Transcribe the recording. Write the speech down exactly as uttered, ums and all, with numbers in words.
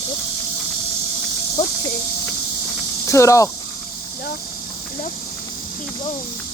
보트. 트럭. 럭, 럭, 기봉.